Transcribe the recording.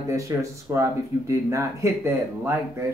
That share, subscribe if you did not. Hit that like, that.